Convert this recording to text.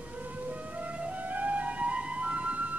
(no speech)